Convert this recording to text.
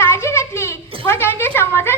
काळजी घेतली व त्यांचे संवर्धन.